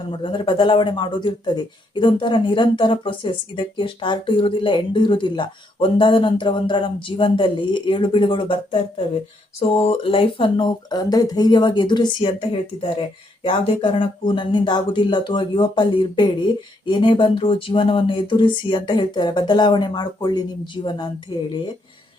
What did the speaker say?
ಮಾಡೋದು, ಅಂದರೆ ಬದಲಾವಣೆ ಮಾಡೋದಿರ್ತದೆ. ಇದೊಂಥರ ನಿರಂತರ ಪ್ರೊಸೆಸ್. ಇದಕ್ಕೆ ಸ್ಟಾರ್ಟ್ ಇರುವುದಿಲ್ಲ, ಎಂಡು ಇರುವುದಿಲ್ಲ. ಒಂದಾದ ನಂತರ ಒಂದರ ನಮ್ಮ ಜೀವನದಲ್ಲಿ ಏಳು ಬೀಳುಗಳು ಬರ್ತಾ ಇರ್ತವೆ. ಸೊ ಲೈಫನ್ನು ಅಂದರೆ ಧೈರ್ಯವಾಗಿ ಎದುರಿಸಿ ಅಂತ ಹೇಳ್ತಿದ್ದಾರೆ. ಯಾವುದೇ ಕಾರಣಕ್ಕೂ ನನ್ನಿಂದ ಆಗುದಿಲ್ಲ ಅಥವಾ ಗಿವಪ್ ಅಲ್ಲಿ ಇರಬೇಡಿ. ಏನೇ ಬಂದರೂ ಜೀವನವನ್ನು ಎದುರಿಸಿ ಅಂತ ಹೇಳ್ತಾರೆ. ಬದಲಾವಣೆ ಮಾಡಿಕೊಳ್ಳಿ ನಿಮ್ಮ ಜೀವನ ಅಂತ ಹೇಳಿ.